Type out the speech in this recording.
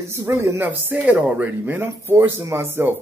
It's really enough said already, man. I'm forcing myself.